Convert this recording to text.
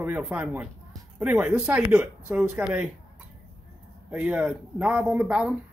I'll be able to find one. But anyway, this is how you do it. So it's got a knob on the bottom.